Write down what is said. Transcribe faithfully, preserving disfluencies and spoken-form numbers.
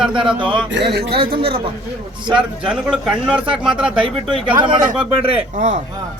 ಇರೋದು. ಹೇಳಿ, ಹೇಳಿ, ಸುಮ್ನಿರಪ್ಪ. ಸರ್, ಜನಗಳು ಕಣ್ಣೊರ್ಸಕ್ ಮಾತ್ರ ದಯವಿಟ್ಟು ಈ ಕೆಲಸ ಮಾಡಕ್ ಹೋಗ್ಬೇಡ್ರಿ. ಹಾ.